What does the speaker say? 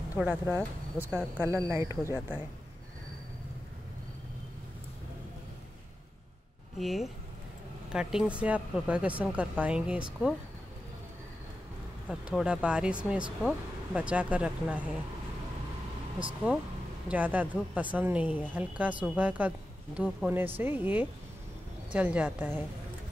थोड़ा थोड़ा उसका कलर लाइट हो जाता है। ये कटिंग से आप प्रोपेगेशन कर पाएंगे इसको। और थोड़ा बारिश में इसको बचा कर रखना है। इसको ज़्यादा धूप पसंद नहीं है, हल्का सुबह का धूप होने से ये चल जाता है।